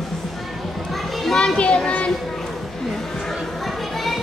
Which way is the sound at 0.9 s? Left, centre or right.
Centre.